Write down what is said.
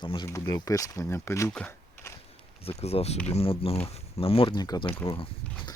Там вже буде опирскування, пилюка. Заказав собі модного намордника такого.